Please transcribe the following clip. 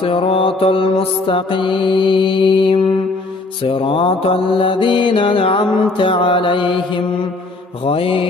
الصراط المستقيم صراط الذين أنعمت عليهم غير.